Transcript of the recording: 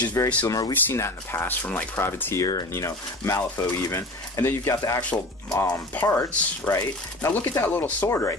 Is very similar. We've seen that in the past from like Privateer and, you know, Malifaux even. And then you've got the actual parts, right? Now look at that little sword right